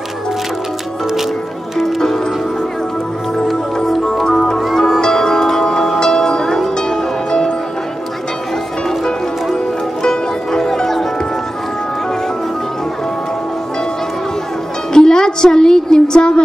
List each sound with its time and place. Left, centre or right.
3.4 s music: centre
4.3 s music: centre
10.0 s music: centre
14.9 s music: centre